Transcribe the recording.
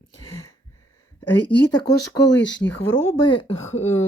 І також колишні хвороби.